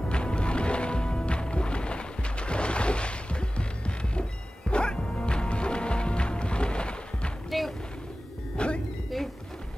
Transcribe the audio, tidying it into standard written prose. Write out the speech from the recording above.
Dude. Dude.